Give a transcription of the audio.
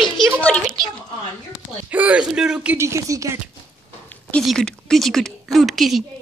Come on, you're playing. Here's little kitty, kissy cat. Kissy cat, kissy cat, little kitty.